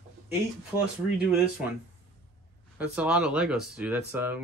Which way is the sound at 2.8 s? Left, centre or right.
Centre.